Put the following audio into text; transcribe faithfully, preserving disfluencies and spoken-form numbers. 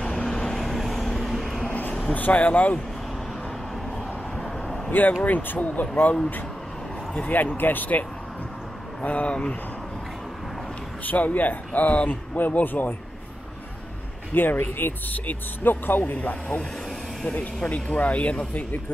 And say hello. Yeah, we're in Talbot Road, if you hadn't guessed it. Um, so yeah, um, where was I? Yeah, it, it's, it's not cold in Blackpool, but it's pretty grey, and I think there could